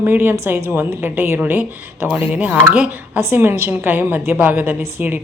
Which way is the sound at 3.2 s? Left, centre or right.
Right.